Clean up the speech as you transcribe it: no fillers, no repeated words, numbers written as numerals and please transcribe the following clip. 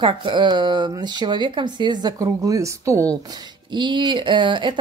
Как с человеком сесть за круглый стол. И это